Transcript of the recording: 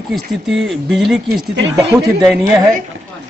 की स्थिति, बिजली की स्थिति बहुत ही दयनीय है।